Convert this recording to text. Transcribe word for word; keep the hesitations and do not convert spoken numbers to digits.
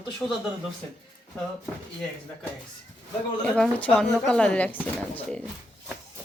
তো সোজা ধরে ধরছেন, ইয়ে গেছে, বেঁকা হয়ে গেছে। এবার হচ্ছে অন্য কালারের অ্যাক্সিন আনছে।